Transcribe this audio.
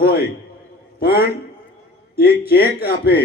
હોય પણ એ ચેક આપે.